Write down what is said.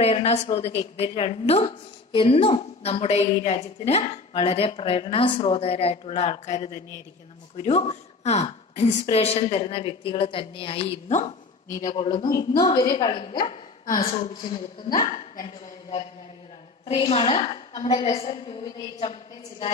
പ്രേരണാ സ്രോതസ്. ഇവർ രണ്ടും എന്നും നമ്മുടെ ഈ രാജ്യത്തിന് വളരെ പ്രേരണാ സ്രോതരായിട്ടുള്ള ആൾക്കാർ തന്നെയായിരിക്കും. നമുക്കൊരു ഇൻസ്പിറേഷൻ തരുന്ന വ്യക്തികൾ തന്നെയായി ഇന്നും നിലകൊള്ളുന്നു. ഇന്നും ഇവര് കളിയിൽ ശോഭിച്ചു നിൽക്കുന്ന രണ്ട് വനിതാ കിലാടികളാണ്. ഇത്രയുമാണ് നമ്മുടെ ലെസൺ 2-ലെ ഈ ചമത്തെ.